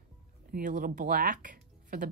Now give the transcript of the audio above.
I need a little black for the